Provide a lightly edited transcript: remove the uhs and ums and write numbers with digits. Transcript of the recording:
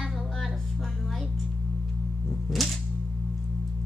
Have a lot of fun, right? Mm-hmm.